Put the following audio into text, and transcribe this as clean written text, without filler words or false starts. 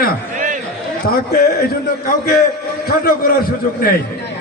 তাকে এই জন্য কাউকে খাটো করার সুযোগ নেই।